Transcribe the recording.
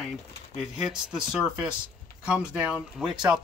It hits the surface, comes down, wicks out.